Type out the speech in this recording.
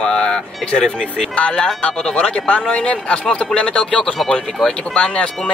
εξερευνηθεί. Αλλά από το βορρά και πάνω είναι, ας πούμε, αυτό που λέμε το πιο κοσμοπολιτικό. Εκεί που πάνε, ας πούμε,